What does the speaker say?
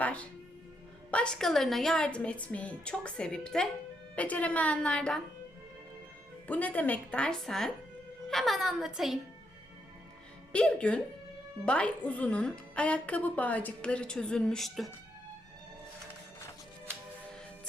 Başkalarına yardım etmeyi çok sevip de beceremeyenlerden. Bu ne demek dersen hemen anlatayım. Bir gün Bay Uzun'un ayakkabı bağcıkları çözülmüştü.